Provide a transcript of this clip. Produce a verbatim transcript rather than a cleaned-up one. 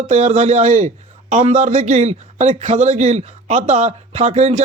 तयार झाले आहे. आमदार देखील आणि खासदार देखील आता ठाकरेंच्या.